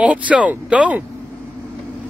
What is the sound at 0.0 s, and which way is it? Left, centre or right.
Speech, centre.